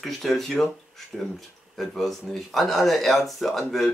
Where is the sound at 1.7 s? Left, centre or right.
Centre.